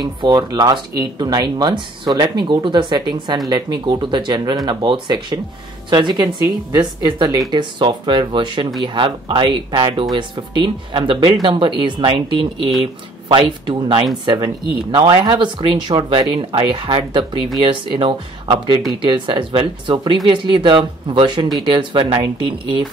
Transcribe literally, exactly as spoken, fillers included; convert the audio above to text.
For last eight to nine months. So let me go to the settings and let me go to the general and about section. So as you can see, this is the latest software version we have, iPadOS fifteen, and the build number is nineteen A five two nine seven E. Now I have a screenshot wherein I had the previous you know update details as well. So previously the version details were nineteen A